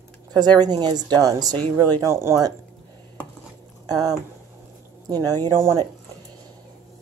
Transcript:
Because everything is done, so you really don't want, you know, you don't want it.